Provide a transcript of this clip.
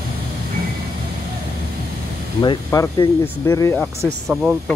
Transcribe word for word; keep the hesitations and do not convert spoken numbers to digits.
My parking is very accessible to.